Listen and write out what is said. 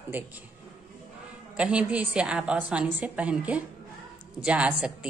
देखिए कहीं भी इसे आप आसानी से पहन के जा सकती।